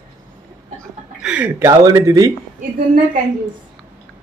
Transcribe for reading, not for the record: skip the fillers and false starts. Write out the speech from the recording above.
क्या बोले दीदी? ये दुन्नो कंजूस।